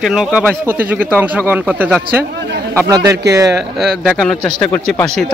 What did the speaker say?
নৌকা বাইচ প্রতিযোগিতা অংশগ্রহণ করতে যাচ্ছে, আপনাদেরকে দেখানোর চেষ্টা করছি। পাশেই।